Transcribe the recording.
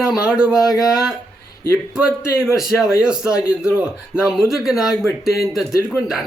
ಮಾಡುವಾಗ 25 ವರ್ಷ ವಯಸ್ಸಾಗಿದ್ದರು, ನಾ ಮುದುಕನಾಗ್ಬಿಟ್ಟೆ ಅಂತ ತಿಳ್ಕೊಂಡಾನೆ.